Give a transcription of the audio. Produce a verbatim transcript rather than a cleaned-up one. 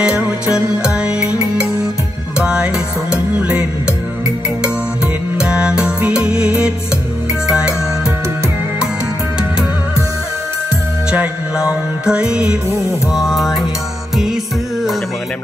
Theo chân anh vai súng lên đường cùng hiên ngang viết sử xanh. Chạnh lòng thấy u hoài khi xưa. Chào mừng anh em.